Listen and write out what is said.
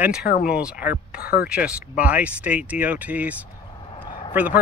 End terminals are purchased by state DOTs for the